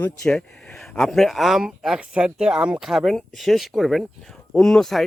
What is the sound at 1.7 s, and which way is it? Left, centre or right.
Speech, centre.